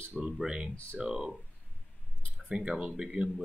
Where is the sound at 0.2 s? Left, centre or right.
Centre.